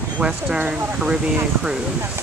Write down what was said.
Western Caribbean cruise.